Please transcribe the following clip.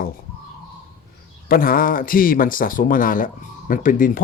ปัญหาที่มันสะสมมานานแล้ว มันเป็นดินพ